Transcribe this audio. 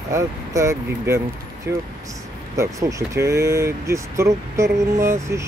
Это Гигантопс. Так, слушайте, деструктор у нас еще.